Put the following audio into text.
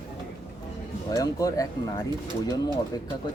ভয়ঙ্কর এক নারীর প্রজন্ম অপেক্ষা করছে।